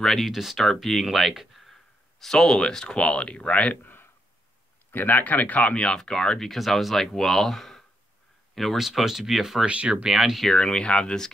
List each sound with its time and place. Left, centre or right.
0.0 s speech: centre; by 3.7 s left
3.8 s a sound: left
4.9 s speech: left; by 9.7 s centre
9.7 s speech: right
10.0 s speech: centre
10.5 s speech: centre